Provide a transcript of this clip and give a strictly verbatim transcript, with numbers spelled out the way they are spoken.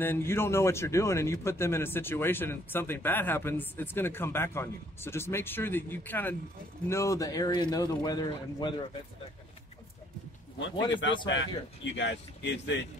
Then you don't know what you're doing and you put them in a situation and something bad happens, it's gonna come back on you. So just make sure that you kind of know the area, know the weather and weather events and that kind of stuff. What One thing about is this right here? that, You guys, is that